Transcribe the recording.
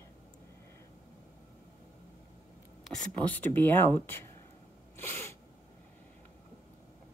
It's supposed to be out.